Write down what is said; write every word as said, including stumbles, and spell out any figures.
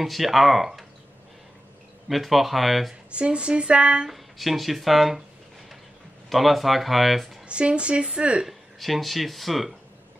期二. Mittwoch heißt 星期三。星期三. Donnerstag heißt 星期四。星期四.